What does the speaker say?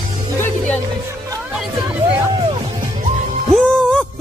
이걸 기대하는 거지. 빨리 찍어주세요.